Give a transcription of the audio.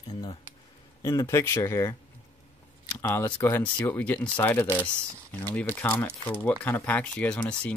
In the picture here. Let's go ahead and see what we get inside of this. You know, leave a comment for what kind of packs you guys want to see.